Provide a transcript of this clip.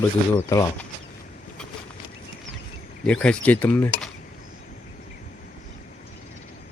બધું જો તળાવ દેખાય છે કે તમને?